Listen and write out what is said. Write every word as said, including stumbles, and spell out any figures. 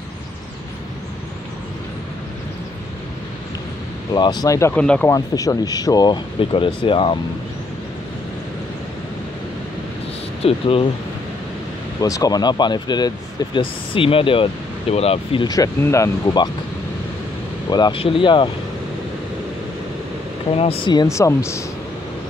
Last night I couldn't come and fish on the shore because they say um turtle was coming up, and if they did, if they see me, they would, they would have feel threatened and go back. Well, actually, yeah, kind of seeing some.